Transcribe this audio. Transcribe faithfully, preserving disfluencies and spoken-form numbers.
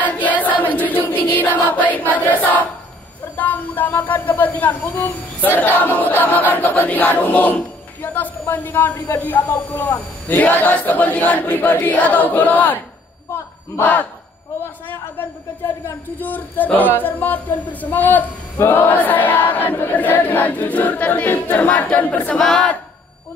Senantiasa menjunjung tinggi nama baik madrasah serta mengutamakan kepentingan umum serta mengutamakan kepentingan umum di atas kepentingan pribadi atau golongan. Di atas kepentingan pribadi atau golongan. Empat. Empat. Bahwa saya akan bekerja dengan jujur, tertib, cermat, dan bersemangat. Bahwa saya akan bekerja dengan jujur, tertib, cermat, dan bersemangat.